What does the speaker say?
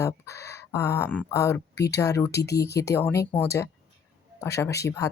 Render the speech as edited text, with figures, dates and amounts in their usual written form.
আর পিঠা রুটি দিয়ে খেতে অনেক মজা, পাশাপাশি ভাত।